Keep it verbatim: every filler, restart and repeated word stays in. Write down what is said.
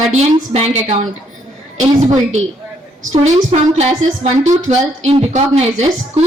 Guardian's bank account. Eligibility. Students from classes one to twelve in recognized school.